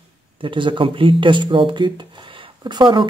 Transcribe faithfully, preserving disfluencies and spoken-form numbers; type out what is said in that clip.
That is a complete test probe kit. But for